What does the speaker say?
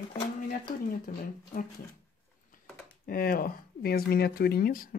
Com uma miniaturinha também. Aqui. É, ó. Vem as miniaturinhas.